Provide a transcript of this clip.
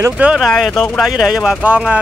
Lúc trước này tôi cũng đã giới thiệu cho bà con.